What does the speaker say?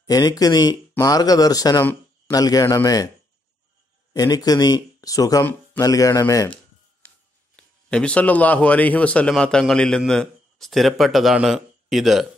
എനിക്ക് നീ മാർഗദർശനം നൽകണമേ, എനിക്ക് നീ സുഖം നൽകണമേ. നബി സല്ലല്ലാഹു അലൈഹി വസല്ലമ തങ്ങളിൽ നിന്ന് സ്ഥിരപ്പെട്ടതാണ് ഇത്.